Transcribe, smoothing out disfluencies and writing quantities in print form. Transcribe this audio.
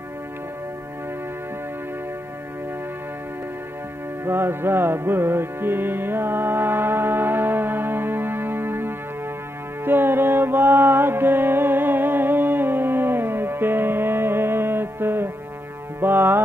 गज़ब किया तेरे वादे पे एतबार।